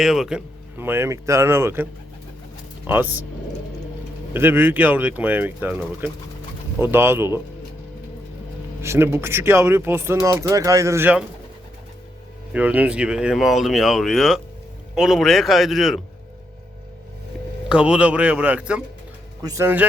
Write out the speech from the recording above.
Bakın. Maya miktarına bakın. Az. Bir de büyük yavrudaki maya miktarına bakın. O daha dolu. Şimdi bu küçük yavruyu postanın altına kaydıracağım. Gördüğünüz gibi elime aldım yavruyu. Onu buraya kaydırıyorum. Kabuğu da buraya bıraktım. Kuş sanacak.